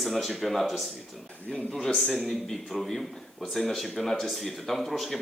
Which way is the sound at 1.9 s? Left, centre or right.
Centre.